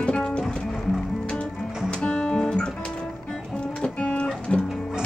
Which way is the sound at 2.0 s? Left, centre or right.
Centre.